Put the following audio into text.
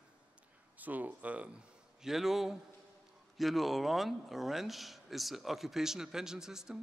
So yellow, orange is the occupational pension system.